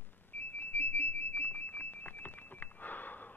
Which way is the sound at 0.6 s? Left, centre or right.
Left.